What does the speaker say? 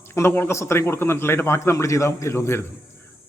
ഒന്ന് കോൺഗ്രസ് അത്രയും കൊടുക്കുന്നുണ്ടല്ലോ, അതിന്റെ ബാക്കി നമ്മൾ ചെയ്താൽ മതിയല്ലോ എന്ന് കരുതും.